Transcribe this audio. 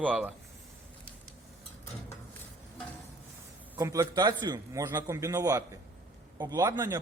Вала. Комплектацію можна комбінувати. Обладнання.